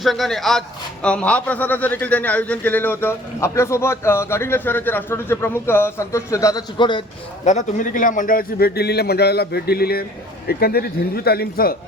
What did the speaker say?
अनुषंगाने आज महाप्रसादाचं देखील त्यांनी आयोजन केलेलं होतं. आपल्यासोबत गडहिंग्लज शहराचे राष्ट्रवादीचे प्रमुख संतोष दादा चिकोडे आहेत. दादा, तुम्ही देखील या मंडळाची भेट दिलेली आहे, मंडळाला भेट दिलेली आहे. एकंदरीत हिंदवी तालीमचं.